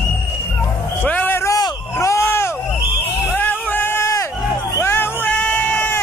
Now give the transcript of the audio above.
Wewe ro. Wewe.